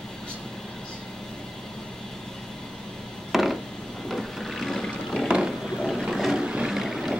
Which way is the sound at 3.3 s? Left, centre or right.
Centre.